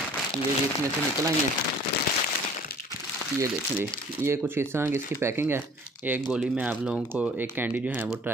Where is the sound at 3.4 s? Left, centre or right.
Right.